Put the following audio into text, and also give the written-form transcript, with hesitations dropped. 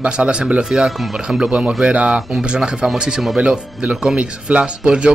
basadas en velocidad, como por ejemplo podemos ver a un personaje famosísimo, Veloz, de los cómics Flash, pues yo